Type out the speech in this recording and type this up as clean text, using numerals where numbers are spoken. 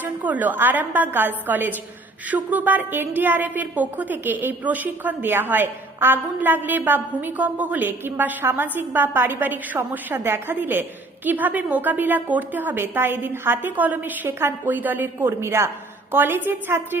আয়োজন করল Arambagh girls college. শুক্রবার এনডিআরএফ এর পক্ষ থেকে এই প্রশিক্ষণ দেয়া হয়। আগুন লাগলে বা ভূমিকম্প হলে কিংবা সামাজিক বা পারিবারিক সমস্যা দেখা দিলে কিভাবে মোকাবিলা করতে হবে তা এদিন হাতে কলমে শেখান ওই দলের কর্মীরা। কলেজের ছাত্রী।